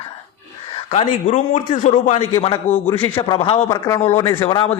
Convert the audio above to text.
కానీ గురుమూర్తి స్వరూపానికి మనకు గురు శిష్య ప్రభావ ప్రకరణంలోనే శివరామ.